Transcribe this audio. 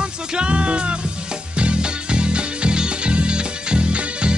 Und so klar.